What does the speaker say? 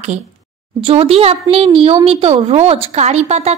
যদি আপনি নিয়মিত রোজ কারি পাতা